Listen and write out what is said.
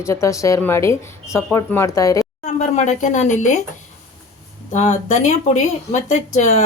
ಜೊತೆ ಶೇರ್ ಮಾಡಿ ಸಪೋರ್ಟ್ ಮಾಡ್ತಾಯಿರಿ. ಸಾಂಬಾರು ಮಾಡೋಕ್ಕೆ ನಾನಿಲ್ಲಿ ಧನಿಯಾ ಪುಡಿ ಮತ್ತು.